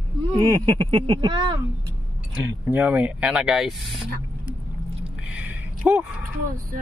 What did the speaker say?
Yummy, enak guys.